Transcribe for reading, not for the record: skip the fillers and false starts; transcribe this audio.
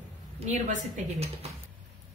ನೀರು ಬಸಿ ತೆಗಿಬೇಕು.